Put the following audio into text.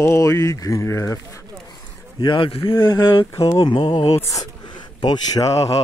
I gniew, jak wielką moc posiada.